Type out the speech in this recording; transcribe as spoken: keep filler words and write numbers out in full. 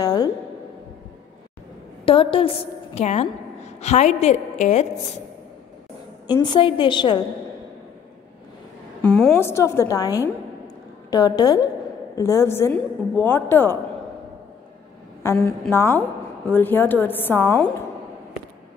Turtles can hide their eggs inside their shell. Most of the time, turtle lives in water. And now we will hear to its sound.